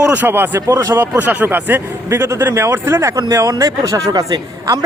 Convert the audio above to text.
পৌরসভা আছে, পৌরসভা প্রশাসক আছে। বিগত দিনে মেয়র ছিলেন, এখন মেয়র নেই, প্রশাসক আছে। আমরা।